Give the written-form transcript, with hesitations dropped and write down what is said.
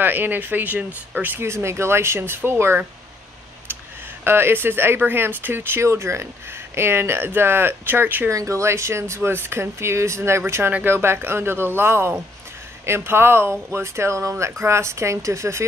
In Ephesians, or excuse me, Galatians 4, it says Abraham's two children. And the church here in Galatians was confused, and they were trying to go back under the law. And Paul was telling them that Christ came to fulfill